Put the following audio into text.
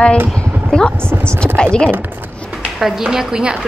Tengok cepat je kan. Pagi ni aku ingat aku